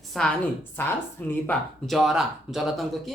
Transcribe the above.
Sunny, SARS, Nipa, জরা, জলাতঙ্ক কি?